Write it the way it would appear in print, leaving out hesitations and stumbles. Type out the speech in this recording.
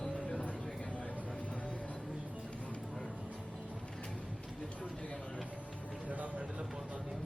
ചേട്ടാ, ഫ്രണ്ടിലെ.